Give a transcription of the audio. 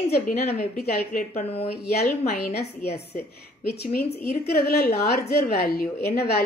அப்படின்னா நம்ம எப்படி கால்குலேட் பண்ணுவோம்? L minus S, which means இருக்கிறதுல லார்ஜர் வேல்யூ என்ன?